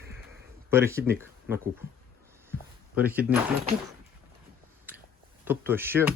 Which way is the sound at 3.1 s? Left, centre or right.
Centre.